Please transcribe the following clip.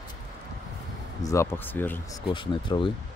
Запах свежей скошенной травы.